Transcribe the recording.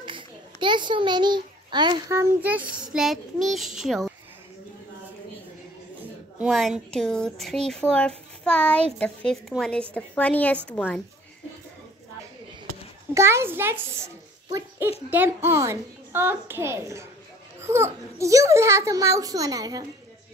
There's so many. Arham, just let me show. 1, 2, 3, 4, 5. The fifth one is the funniest one. Guys, let's put them on. Okay. You will have the mouse one, Arham.